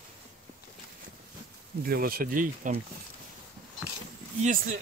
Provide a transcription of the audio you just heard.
Для лошадей там, если